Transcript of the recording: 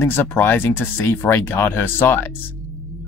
Surprising to see for a guard her size.